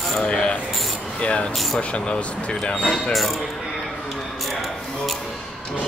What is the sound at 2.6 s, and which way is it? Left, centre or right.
Speech, centre.